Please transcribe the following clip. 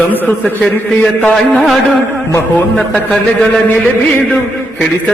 ಸಂಸ್ಕೃತ ಚರಿತೆಯ ತಾಯ್ನಾಡು, ಮಹೋನ್ನತ ಕಲೆಗಳ ನೆಲೆಬೀಡು, ಕೆಡಿಸ.